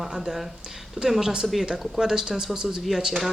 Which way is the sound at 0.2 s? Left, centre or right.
Centre.